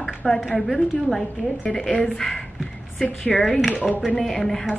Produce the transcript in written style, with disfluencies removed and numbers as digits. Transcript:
But I really do like it. It is secure. You open it and it has